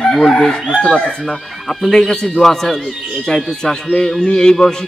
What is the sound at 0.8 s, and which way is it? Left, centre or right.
Speech, left.